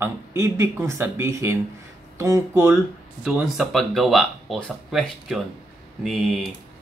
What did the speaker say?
Ang ibig kong sabihin tungkol doon sa paggawa o sa question ni